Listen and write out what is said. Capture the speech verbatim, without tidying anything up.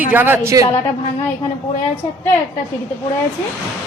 জানাচ্ছেন? তালাটা ভাঙা, এখানে পড়ে আছে একটা, একটা সিঁড়িতে পড়ে আছে।